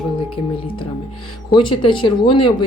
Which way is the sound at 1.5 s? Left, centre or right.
Centre.